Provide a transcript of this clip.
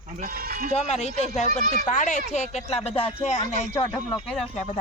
જો અમારે હિતેશભાઈ ઉપરથી પાડે છે, કેટલા બધા છે, અને જો ઢગલો કર્યો છે આ બધા.